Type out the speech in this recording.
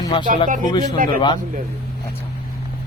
মাশাআল্লাহ খুবই সুন্দর বান। আচ্ছা।